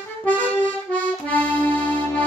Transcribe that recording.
(no speech)